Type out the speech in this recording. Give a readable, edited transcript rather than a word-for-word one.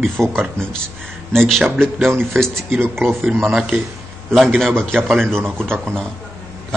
Before carotenoids. Na ikisha break down first ile chlorophyll, manake rangi inayobakia pale ndio unakuta kuna.